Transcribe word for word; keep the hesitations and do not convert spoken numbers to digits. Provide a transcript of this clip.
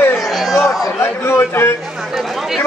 Lekker broodje.